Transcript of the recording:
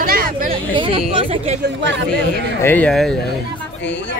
Sí. Cosas que yo igual veo. Ella.